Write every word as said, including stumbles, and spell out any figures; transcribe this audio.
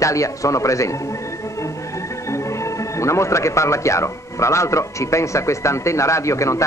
Italia sono presenti. Una mostra che parla chiaro. Fra l'altro ci pensa questa antenna radio che non taglia.